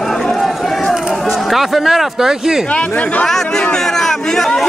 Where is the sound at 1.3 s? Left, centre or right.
Centre.